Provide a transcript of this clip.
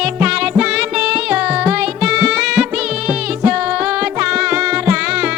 কার জানে ওই না বিষধারা।